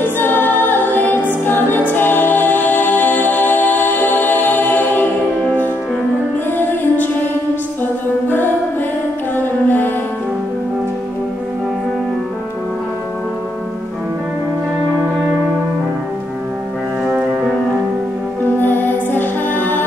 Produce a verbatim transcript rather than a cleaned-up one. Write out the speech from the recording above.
Is all it's gonna take. A million dreams for the world we're gonna make. There's a